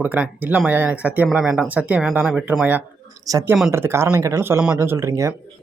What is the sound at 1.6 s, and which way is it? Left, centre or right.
Speech, right.